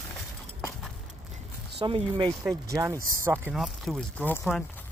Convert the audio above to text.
Some of you may think Johnny's sucking up to his girlfriend.